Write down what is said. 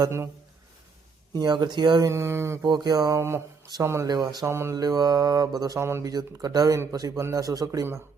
અહીંયા આગળથી આવીને પોક્યા સામાન લેવા, બધો સામાન બીજો કઢાવીને પછી ભરનાસો સકડીમાં.